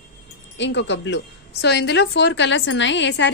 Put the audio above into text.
ఇంకొక blue. So ఇందులో 4 colours ఉన్నాయి. ఏ శారీ?